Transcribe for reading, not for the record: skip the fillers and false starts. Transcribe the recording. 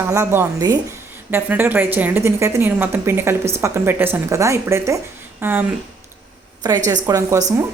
చాలా బాగుంది, డెఫినెట్గా ట్రై చేయండి. దీనికైతే నేను మొత్తం పిండి కలిపిస్తే పక్కన పెట్టేశాను కదా. ఇప్పుడైతే ఫ్రై చేసుకోవడం కోసం.